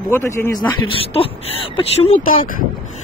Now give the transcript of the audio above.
Работать, я не знаю, что, почему так.